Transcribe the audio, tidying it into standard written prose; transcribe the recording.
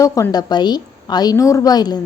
கொண்ட பை 500 ரூபாயிலிருந்து.